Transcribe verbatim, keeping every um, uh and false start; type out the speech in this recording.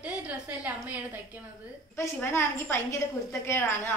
ഡ്രസ്സെല്ലാം അമ്മയാണ് തയ്ക്കണത്. ഇപ്പൊ ശിവനാണെങ്കിൽ ഭയങ്കര കുരുത്തക്കേടാണ്.